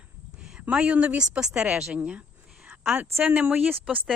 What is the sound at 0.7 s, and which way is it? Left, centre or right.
Speech, centre.